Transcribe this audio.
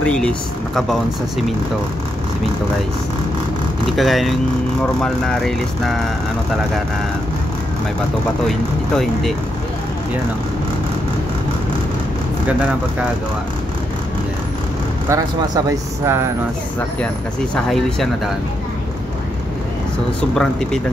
Release nakabaon sa simento. Simento guys. Hindi kagaya ng normal na release na ano talaga na may bato-bato. Ito hindi. Yan o. Ganda ng pagkagawa. Yan. Parang sumasabay sa ano, sasakyan kasi sa highway siya nadaan. So sobrang tipid ang